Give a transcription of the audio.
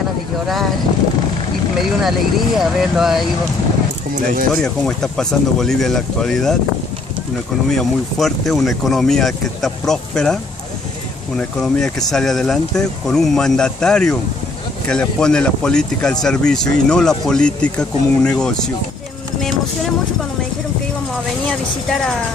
Ganas de llorar y me dio una alegría verlo a Evo. La historia, cómo está pasando Bolivia en la actualidad, una economía muy fuerte, una economía que está próspera, una economía que sale adelante con un mandatario que le pone la política al servicio y no la política como un negocio. Me emocioné mucho cuando me dijeron que íbamos a venir a visitar a